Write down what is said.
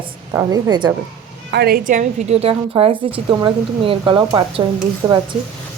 তাহলেই হয়ে যাবে। আর এই যে আমি ভিডিওটা এখন ভয়েস দিচ্ছি, তোমরা কিন্তু মেয়ের গলাও পাচ্ছ, আমি বুঝতে পারছি।